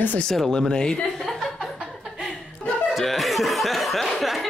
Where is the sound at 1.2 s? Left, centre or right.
Centre.